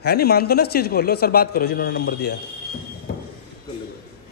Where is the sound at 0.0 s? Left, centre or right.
Left.